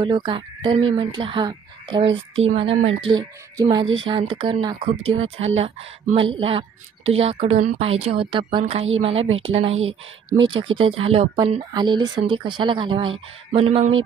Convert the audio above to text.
बोलू का? तर मी म्हटलं हां. त्यावेळेस ती मला म्हटली की माझी शांत कर ना, खूप दिवस झालं मला तुझ्याकडून पाहिजे होतं पण काही मला भेटलं नाही. मी चकित झालो, पण आलेली संधी कशाला घालवाय, म्हणून मग मी.